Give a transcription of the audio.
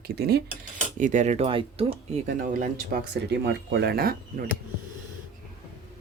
ಹಾಕಿದ್ದೀನಿ. ಇದೆರಡು ಆಯಿತು. ಈಗ ನಾವು lunch box ready ಮಾಡ್ಕೊಳ್ಳೋಣ ನೋಡಿ.